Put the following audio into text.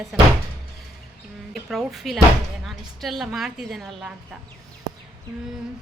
Proud feel ಆಗ್ತದೆ, ನಾನು ಇಷ್ಟೆಲ್ಲ ಮಾಡ್ತಿದ್ದೇನಲ್ಲ ಅಂತ.